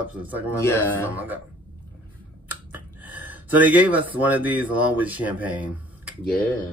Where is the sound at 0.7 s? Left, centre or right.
Centre.